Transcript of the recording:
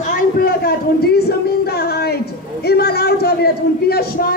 Einbürgert und diese Minderheit immer lauter wird und wir schweigen.